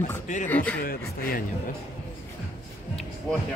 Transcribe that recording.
Теперь наше достояние, да? Вот я.